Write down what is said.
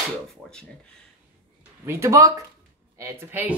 Too unfortunate. Read the book. It's a page.